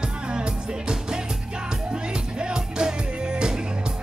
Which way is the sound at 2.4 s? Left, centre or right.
Centre.